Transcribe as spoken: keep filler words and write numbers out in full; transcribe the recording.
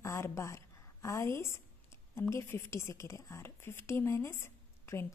R bar. R is ನಮಗೆ fifty ಸಿಕ್ಕಿದೆ. R fifty minus twenty.